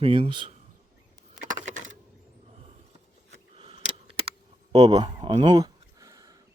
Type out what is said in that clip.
Мінус. Оба. А ну.